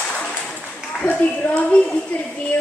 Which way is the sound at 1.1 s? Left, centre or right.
Left.